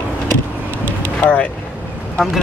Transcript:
All right, I'm going to